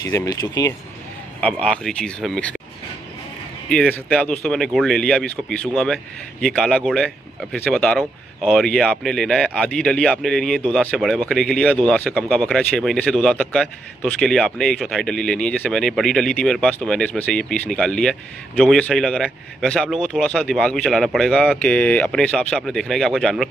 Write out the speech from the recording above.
चीज़ें मिल चुकी हैं। अब आखिरी चीज़ में मिक्स, ये देख सकते हैं आप दोस्तों, मैंने गुड़ ले लिया, अभी इसको पीसूंगा मैं। ये काला गुड़ है, फिर से बता रहा हूँ। और ये आपने लेना है, आधी डली आपने लेनी है 2 दांत से बड़े बकरे के लिए, 2 दांत से कम का बकरा है, 6 महीने से 2 दांत तक का है, तो उसके लिए आपने 1/4 डली लेनी है। जैसे मैंने बड़ी डली थी मेरे पास, तो मैंने इसमें से ये पीस निकाल लिया है जो मुझे सही लग रहा है। वैसे आप लोगों को थोड़ा सा दिमाग भी चलाना पड़ेगा कि अपने हिसाब से आपने देखना है कि आपका जानवर।